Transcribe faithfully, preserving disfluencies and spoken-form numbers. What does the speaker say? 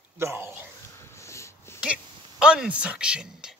No. Get unsuctioned.